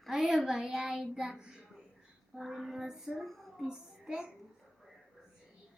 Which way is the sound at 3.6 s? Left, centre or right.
Centre.